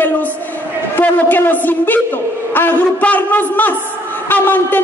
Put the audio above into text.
Por lo que los invito a agruparnos más, a mantener.